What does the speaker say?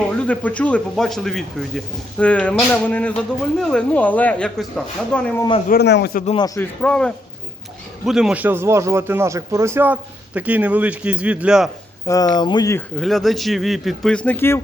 Люди почули, побачили відповіді. Мене вони не задовольнили, ну але якось так. На даний момент звернемося до нашої справи. Будемо ще зважувати наших поросят. Такий невеличкий звіт для моїх глядачів і підписників.